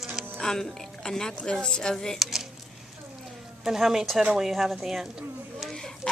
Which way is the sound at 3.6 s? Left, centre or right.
Centre.